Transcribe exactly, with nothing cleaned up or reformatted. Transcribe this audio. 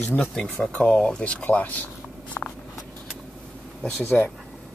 Is nothing for a car of this class. This is it.